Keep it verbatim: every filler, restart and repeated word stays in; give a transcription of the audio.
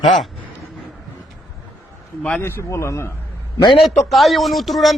हा. माझ्याशी बोला ना. नाही नाही तो काय येऊन उतरून.